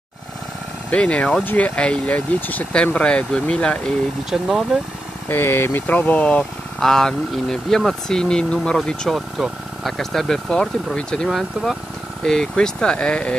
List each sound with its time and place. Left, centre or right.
0.8 s speech: centre
4.3 s speech: centre
5.3 s speech: left
6.8 s speech: centre